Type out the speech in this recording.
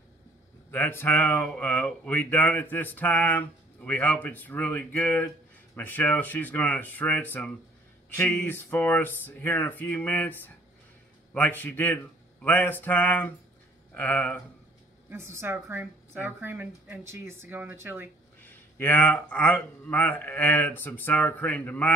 That's how we done it this time. We hope it's really good. Michelle, she's going to shred some cheese for us here in a few minutes, like she did last time. And some sour cream. Sour cream and cheese to go in the chili. Yeah, I might add some sour cream to mine.